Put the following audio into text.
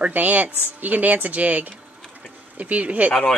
Or dance. You can dance a jig. If you hit. How do I